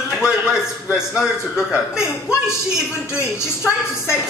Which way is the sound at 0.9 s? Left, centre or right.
Centre.